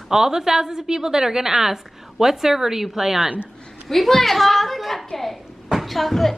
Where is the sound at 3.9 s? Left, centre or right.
Centre.